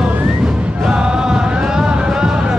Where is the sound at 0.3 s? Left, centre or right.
Centre.